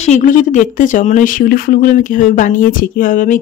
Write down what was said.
সেগুলো যদি দেখতে চাও, মানে ওই শিউলি ফুলগুলো আমি কীভাবে বানিয়েছি, কীভাবে আমি